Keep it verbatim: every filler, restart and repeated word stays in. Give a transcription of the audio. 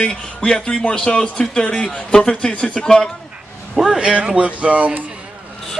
We have three more shows, two thirty, four fifteen, six o'clock. We're in with, um...